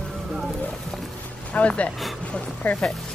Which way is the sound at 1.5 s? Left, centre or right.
Left.